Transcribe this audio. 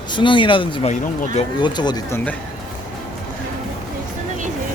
수능이라든지 막 이런 거 이것저것 있던데. 수능이 제일.